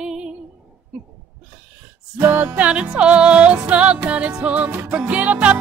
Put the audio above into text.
Slug found its hole, slug found its home. Forget about